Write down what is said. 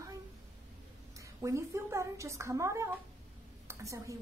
When you feel better, just come on out. And so he